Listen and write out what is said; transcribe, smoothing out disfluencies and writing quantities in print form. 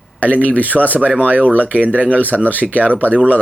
അല്ലെങ്കിൽ വിശ്വാസപരമായോ ഉള്ള കേന്ദ്രങ്ങൾ സന്ദർശിക്കാറ് പതിവുള്ളതാണ്.